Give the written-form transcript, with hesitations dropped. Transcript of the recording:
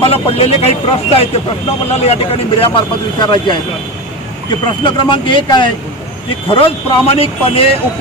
मला पडलेले काही प्रश्न आहेत, ते प्रश्न आपल्याला या ठिकाणी मीडियामार्फत विचारायचे आहेत की प्रश्न क्रमांक 1 आहे की खरंच प्रामाणिकपणे.